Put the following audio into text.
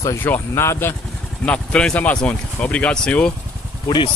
Jornada na Transamazônica. Obrigado, Senhor, por isso.